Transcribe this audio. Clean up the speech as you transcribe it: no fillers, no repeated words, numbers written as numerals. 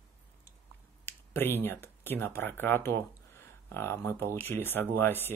Принят кинопрокату. Мы получили согласие.